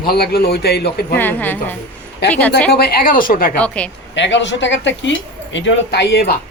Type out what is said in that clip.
ভালো লাগলো না, ওইটা এই লকেট ভালো লাগলো, নিতে হবে। এখন দেখাবো 1100 টাকা। 1100 টাকারটা কি? এটা হলো তাইয়েবা।